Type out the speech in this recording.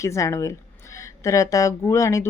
जाणवेल. तर आता गूळ आणि